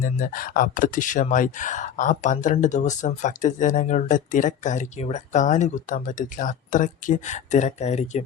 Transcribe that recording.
നിന്ന് അപ്രത്യക്ഷമായി. ആ 12 ദിവസം ഭക്തജനങ്ങളുടെ തിരക്കായിരിക്കും. ഇവിടെ കാല് കുത്താൻ പറ്റത്തില്ല, അത്രയ്ക്ക് തിരക്കായിരിക്കും.